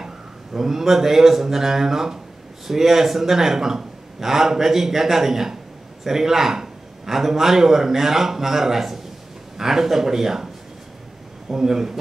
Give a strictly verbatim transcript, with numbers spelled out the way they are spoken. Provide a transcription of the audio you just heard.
ரொம்ப தெய்வ சிந்தனை வேணும், சுய சிந்தனை இருக்கணும். யார் பேச்சையும் கேட்காதீங்க, சரிங்களா? அது மாதிரி ஒரு நேரம் மகர ராசிக்கு. அடுத்தபடியாக உங்கள்